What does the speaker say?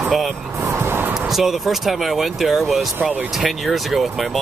So the first time I went there was probably 10 years ago with my mom.